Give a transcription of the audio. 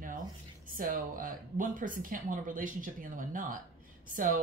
So one person can't want a relationship and the other one not. So.